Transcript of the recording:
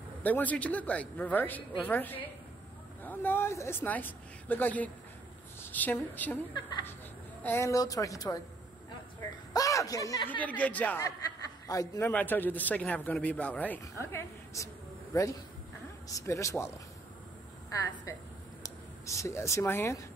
They want to see what you look like. Reverse, reverse. Oh, no, it's nice. Look like you shimmy, shimmy. And a little twerky twerk. I don't twerk. Oh, okay, you did a good job. All right, remember I told you the second half is going to be about, right? Okay. Ready? Uh-huh. Spit or swallow? Spit. See my hand?